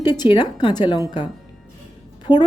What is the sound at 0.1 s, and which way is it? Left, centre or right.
Speech, centre.